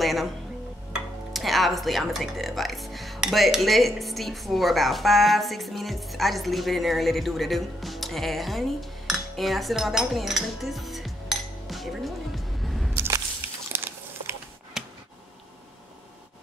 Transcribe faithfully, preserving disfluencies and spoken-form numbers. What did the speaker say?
Atlanta. And obviously, I'm gonna take the advice. But let it steep for about five, six minutes. I just leave it in there and let it do what it do. And add honey. And I sit on my balcony and drink this every morning.